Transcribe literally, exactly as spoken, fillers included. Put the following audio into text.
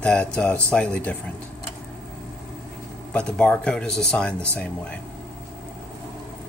That uh, slightly different. But the barcode is assigned the same way.